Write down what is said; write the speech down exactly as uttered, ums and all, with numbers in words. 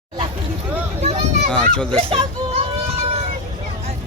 হ্যাঁ, চলতেছে।